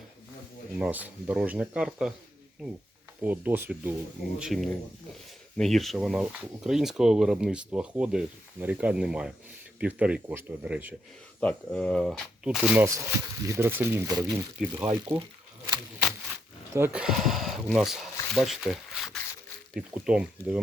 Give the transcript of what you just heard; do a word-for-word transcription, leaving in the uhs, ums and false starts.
У нас дорожня карта. Ну, по досвіду нічим не, не гірше вона українського виробництва, ходить, нарікань немає. Півтори коштує, до речі. Так, е, тут у нас гідроциліндр, він під гайку. Так, у нас, бачите, під кутом дев'яносто.